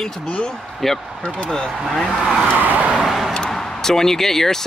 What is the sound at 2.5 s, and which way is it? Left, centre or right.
Vehicle, right.